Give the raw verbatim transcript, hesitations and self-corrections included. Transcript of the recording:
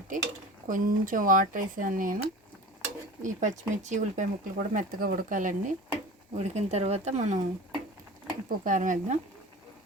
కొంచెం వాటర్ వేసాను నేను. ఈ పచ్చిమిర్చి ఉల్లిపాయ ముక్కలు కూడా మెత్తగా ఉడకాలండి. ఉడికిన తర్వాత మనం ఉప్పు కారం వేద్దాం.